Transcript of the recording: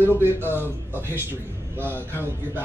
Little bit of history, kind of your background.